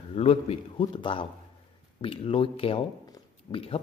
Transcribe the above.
Luôn bị hút vào, bị lôi kéo, bị hấp.